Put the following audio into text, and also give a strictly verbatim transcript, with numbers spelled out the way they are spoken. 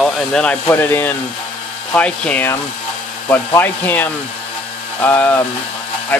And then I put it in PyCam, but PyCam, um, I